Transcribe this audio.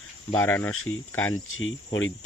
Varanasi, Kanchi, Haridwar.